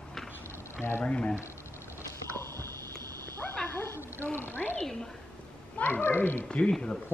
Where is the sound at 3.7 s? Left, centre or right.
Left.